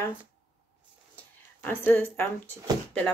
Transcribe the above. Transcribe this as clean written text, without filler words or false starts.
Astăzi am citit de la